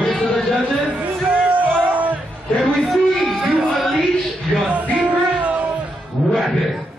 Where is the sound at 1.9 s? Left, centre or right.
Right.